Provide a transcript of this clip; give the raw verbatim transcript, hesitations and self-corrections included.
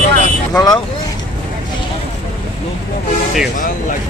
ঠিক আছে।